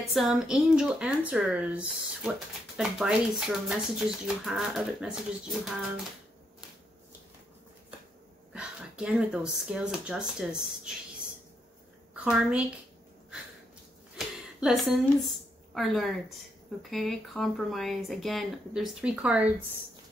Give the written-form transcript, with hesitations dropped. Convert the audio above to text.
Some angel answers. What advice or messages do you have? Other messages do you have? Again, with those scales of justice. Jeez. Karmic lessons are learned. Okay, compromise. Again, there's three cards.